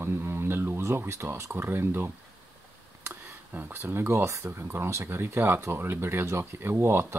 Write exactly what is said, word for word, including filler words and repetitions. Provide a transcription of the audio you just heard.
Nell'uso. Qui sto scorrendo, eh, questo è il negozio che ancora non si è caricato, la libreria giochi è vuota.